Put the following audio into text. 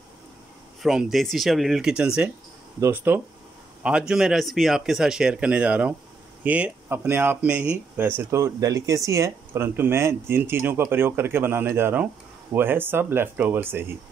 From Desi chef little kitchen से। दोस्तों, आज जो मैं रेसिपी आपके साथ शेयर करने जा रहा हूँ ये अपने आप में ही वैसे तो डेलिकेसी है, परंतु मैं जिन चीज़ों का प्रयोग करके बनाने जा रहा हूँ वो है सब लेफ्ट ओवर से ही।